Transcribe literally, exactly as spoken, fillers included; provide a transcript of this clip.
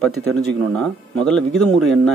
பற்றி தெரிஞ்சுக்கணுன்னா முதல்ல விகிதமுறு என்ன.